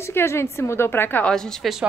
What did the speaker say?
Desde que a gente se mudou pra cá, ó, a gente fechou